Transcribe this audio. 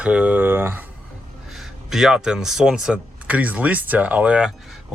П'ятин сонце крізь листя, але.